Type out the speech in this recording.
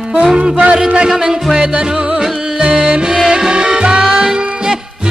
'Un 'mporta ca mi 'nquietanu le mie cumpagne,